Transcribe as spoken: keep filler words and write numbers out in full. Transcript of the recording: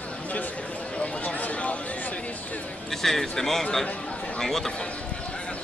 This is the mountain and waterfall.